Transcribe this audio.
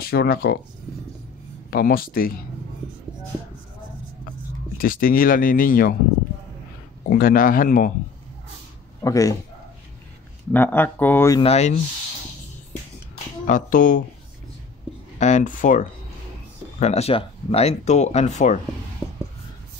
Sure nako pamoste. Testingilan ni ninyo kung ganahan mo. Okay. Na ako'y 9, 2 and 4. Kana siya. 9, 2 and 4.